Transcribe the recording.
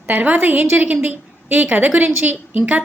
తర్వాత ఏం జరిగింది? ఈ కథ గురించి ఇంకా